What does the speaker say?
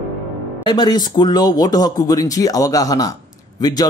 Primary స్కూల్లో vote హక్కు గురించి అవగాహన. విద్యార్థులు.